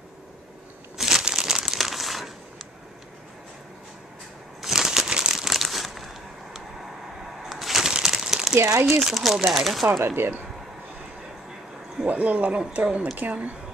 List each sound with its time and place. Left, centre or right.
0.9 s crushing: centre
1.2 s crumpling: centre
4.6 s crumpling: centre
7.4 s a sound: centre
8.5 s speech: right
9.0 s speech: centre
10.0 s speech: right
12.1 s speech: right